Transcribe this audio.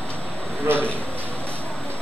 Rotation.